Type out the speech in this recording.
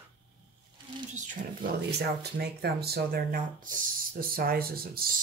I'm just trying to blow these out to make them so they're not, the size isn't